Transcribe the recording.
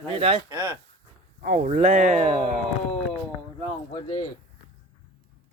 ນີ້ໄດ໋. ເອົາແລ້ວ. ໂອ້ ນ້ອງເພິ່ນເດ້.